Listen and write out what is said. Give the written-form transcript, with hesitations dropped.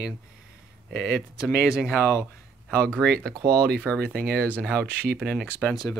It's amazing how great the quality for everything is and how cheap and inexpensive it